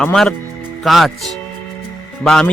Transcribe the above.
আমার কাজ বা আমি।